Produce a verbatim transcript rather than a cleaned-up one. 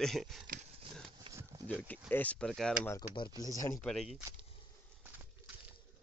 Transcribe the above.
जो कि इस प्रकार हमारे को बर्फ ले जानी पड़ेगी।